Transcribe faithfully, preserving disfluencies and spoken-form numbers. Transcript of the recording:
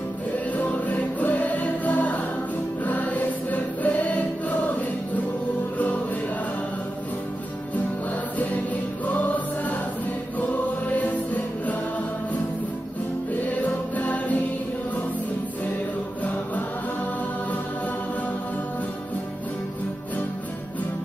Pero recuerda, nadie es perfecto y tú lo verás. Más de mil cosas mejores tendrás, pero un cariño sincero jamás.